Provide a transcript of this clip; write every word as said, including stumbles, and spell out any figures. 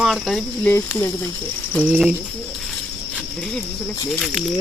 కనిపించి లేచింది.